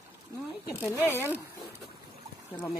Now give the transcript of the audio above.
No hay que pelee él. Se lo